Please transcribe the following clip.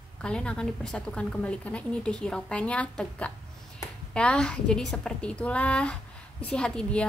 Kalian akan dipersatukan kembali karena ini The Hierophant-nya tegak ya. Jadi seperti itulah isi hati dia.